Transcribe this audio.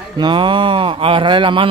No, agarrarle la mano.